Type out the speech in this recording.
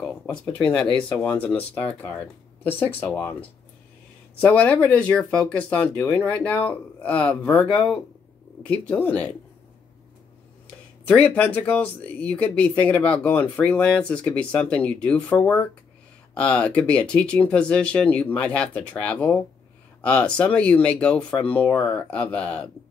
What's between that Ace of Wands and the Star card? The Six of Wands. So whatever it is you're focused on doing right now, Virgo, keep doing it. Three of Pentacles, you could be thinking about going freelance. This could be something you do for work. It could be a teaching position. You might have to travel. Some of you may go from more of a